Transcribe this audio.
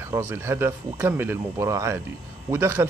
إحراز الهدف وكمل المباراة عادي، ودخل.